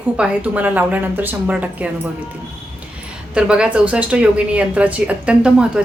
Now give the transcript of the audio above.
खूप आहे, तुम्हाला लावल्यानंतर 100% अनुभव येतील. तर बघा, 64 योगिनी यंत्राची अत्यंत महत्त्वाची.